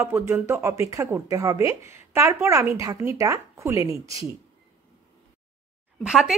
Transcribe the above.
পর্যন্ত অপেক্ষা করতে হবে। তারপর আমি ঢাকনিটা খুলে নিচ্ছি। ভাতের